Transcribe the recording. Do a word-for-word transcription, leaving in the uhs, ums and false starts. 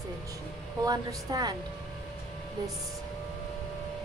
Will understand this.